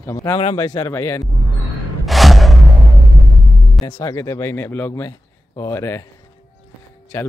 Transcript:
राम राम भाई सर, भाई स्वागत है भाई नए ब्लॉग में। और चल।